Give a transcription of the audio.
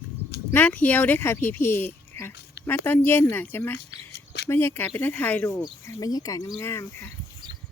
น่าเที่ยวเด้อค่ะพี่ๆค่ะ มาตอนเย็นน่ะใช่ไหม บรรยากาศเป็นตาถ่ายรูปค่ะ บรรยากาศงามๆค่ะ